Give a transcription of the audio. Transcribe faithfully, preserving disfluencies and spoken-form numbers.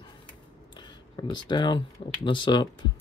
Turn this down, open this up.